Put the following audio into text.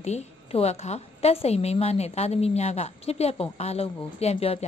သည်။ ထိုအခါ သက်စိန်မိန်းမနှင့်သားသမီးများက ဖြစ်ပျက်ပုံအားလုံးကို ပြန်ပြောပြ